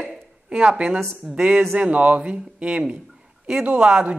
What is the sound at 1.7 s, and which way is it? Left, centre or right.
A man's voice, right.